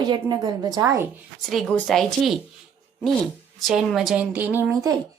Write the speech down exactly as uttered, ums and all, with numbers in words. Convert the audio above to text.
યજ્ઞ બજાય શ્રી ગુસાઈજીની જન્મ જયંતિ નિમિત્તે.